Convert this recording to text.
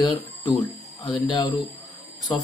Tool, അതിന്റെ ആ ഒരു.